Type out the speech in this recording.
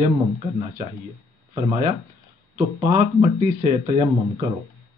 तयम्मुम करना चाहिए। फरमाया, तो पाक मट्टी से तयम्मुम करो।